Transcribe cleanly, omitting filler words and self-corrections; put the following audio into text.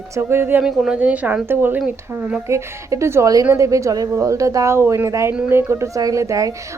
ওকে যদি আমি কোনো জিনিস আনতে বলি, মিঠা আমাকে একটু জল এনে দেবে, জলের বোতলটা দাও, ও এনে দেয়, নুনের কৌটো চাইলে দেয়।